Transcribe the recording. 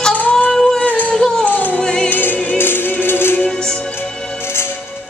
I will always.